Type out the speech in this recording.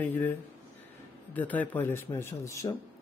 İlgili detay paylaşmaya çalışacağım.